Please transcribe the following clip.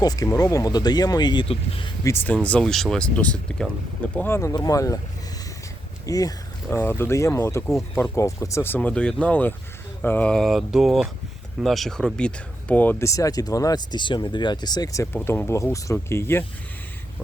Парковки ми робимо, додаємо її. Тут відстань залишилась досить така непогана, нормальна. І додаємо отаку парковку. Це все ми доєднали до наших робіт по 10, 12, 7, 9 секції, по тому благоустрою, який є.